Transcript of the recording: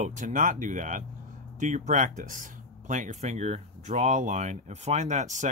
To not do that, do your practice. Plant your finger, draw a line, and find that